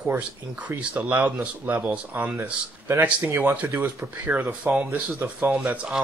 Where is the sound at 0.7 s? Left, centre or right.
Centre.